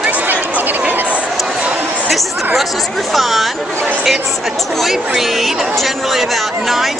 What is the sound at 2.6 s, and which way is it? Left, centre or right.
Speech, centre.